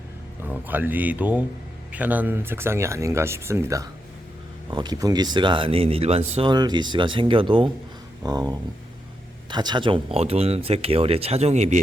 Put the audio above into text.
관리도 편한 색상이 아닌가 싶습니다. 깊은 기스가 아닌 일반 swirl 기스가 생겨도 타 차종, 어두운 색 계열의 차종에 비해.